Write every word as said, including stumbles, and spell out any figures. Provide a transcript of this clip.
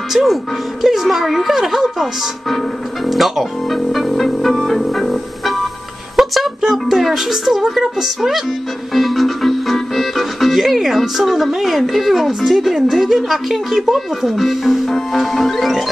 Too. Please, Mario, you gotta help us. Uh-oh. What's happening up there? She's still working up a sweat? Yeah, I'm still in the man. Everyone's digging and digging. I can't keep up with them.